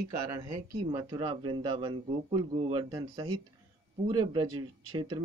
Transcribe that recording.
कारण है कि मथुरा, वृंदावन, गोकुल, गोवर्धन सहित पूरे ब्रज क्षेत्र।